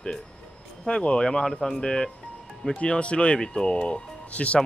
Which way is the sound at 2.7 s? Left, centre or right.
Left.